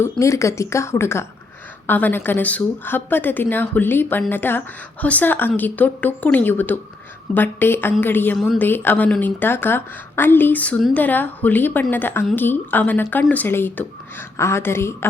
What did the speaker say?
ನಿರ್ಗತಿಕ ಹುಡುಗ. ಅವನ ಕನಸು ಹಬ್ಬದ ದಿನ ಹುಲಿ ಬಣ್ಣದ ಹೊಸ ಅಂಗಿ ತೊಟ್ಟು ಕುಣಿಯುವುದು. ಬಟ್ಟೆ ಅಂಗಡಿಯ ಮುಂದೆ ಅವನು ನಿಂತಾಗ ಅಲ್ಲಿ ಸುಂದರ ಹುಲಿ ಬಣ್ಣದ ಅಂಗಿ ಅವನ ಕಣ್ಣು ಸೆಳೆಯಿತು. ಆದರೆ.